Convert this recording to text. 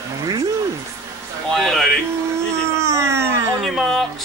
On your marks.